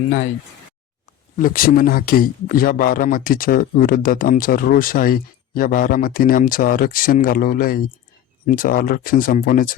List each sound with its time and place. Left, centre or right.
1.4 s speech: left